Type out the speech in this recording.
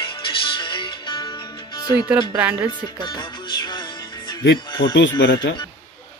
So ಈ ಥರ branded ಸಿಕ್ಕತ್ತೆ. ವಿತ್ ಫೋಟೋಸ್ ಬರುತ್ತೆ.